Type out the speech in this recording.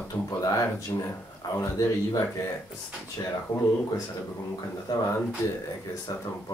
Fatto un po' d'argine a una deriva che c'era comunque, sarebbe comunque andata avanti e che è stata un po'